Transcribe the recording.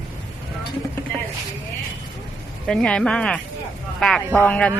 เป็นไงมั่งอ่ะ ปากพองกัน